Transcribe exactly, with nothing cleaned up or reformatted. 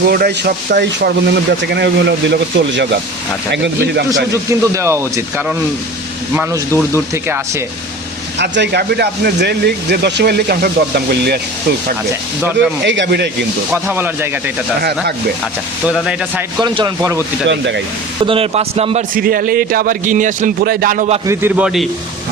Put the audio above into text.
গরুটাই সপ্তাহে সর্বনিম্ন বেচা কেনা হবে হলো দুই লক্ষ চল্লিশ হাজার। আচ্ছা, একদম বেশি দাম চাই না। একটু সুযোগ কিন্তু দেওয়া উচিত, কারণ মানুষ দূর দূর থেকে আসে। আচ্ছা, এই গাভিটা আপনি যে লিখ যে দশ লিখ আমার দরদাম করে নিয়ে সুযোগ থাকবে। আচ্ছা, দরদাম- কিন্তু এই গাভিটাই কিন্তু কথা বলার জায়গাটা এটা হ্যাঁ, থাকবে। আচ্ছা, তো দাদা এটা সাইড করেন, চলেন পরবর্তীটা দেখি। চলেন দেখাই। প্রতিবেদনের পাঁচ নাম্বার সিরিয়ালে এটা আবার কি নিয়ে আসলেন? পুরাই দানব আকৃতির বডি।